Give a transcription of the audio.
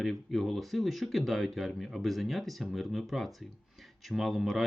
І оголосили, що кидають армію, аби зайнятися мирною працею. Чимало.